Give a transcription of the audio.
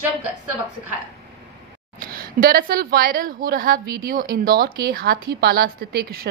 जमकर सबक सिखाया। दरअसल वायरल हो रहा वीडियो इंदौर के हाथीपाला स्थित एक